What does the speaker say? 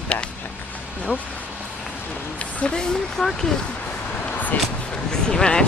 Backpack. Nope. Put it in your pocket. Save it for See when I have